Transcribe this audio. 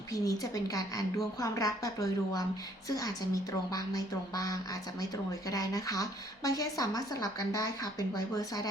EP นี้จะเป็นการอ่านดวงความรักแบบโดยรวม ซึ่งอาจจะมีตรงบ้างไม่ตรงบ้าง อาจจะไม่ตรงเลยก็ได้นะคะ บางเคสสามารถสลับกันได้ค่ะ เป็น vice versa.